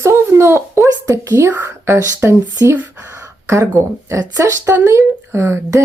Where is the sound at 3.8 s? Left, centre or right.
Right.